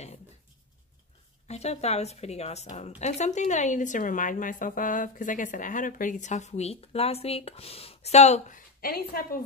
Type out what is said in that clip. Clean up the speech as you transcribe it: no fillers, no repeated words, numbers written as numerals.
I thought that was pretty awesome. And something that I needed to remind myself of, because like I said, I had a pretty tough week last week. So any type of